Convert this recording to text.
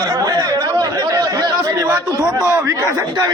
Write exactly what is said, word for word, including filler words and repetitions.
વિકાસની વાતો ઠોકો, વિકાસ અટકાવી.